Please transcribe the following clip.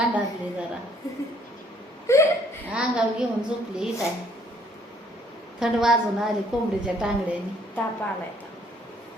टाकली जरा अंगावर घेऊन झोपली. ही काय थंड वाजून आली कोंबडीच्या टांगड्याने. ताप आलाय ताप.